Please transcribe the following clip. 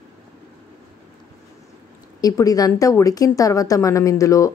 ఇప్పుడు ఇదంతా ఉడికిన తర్వాత మనం ఇందులో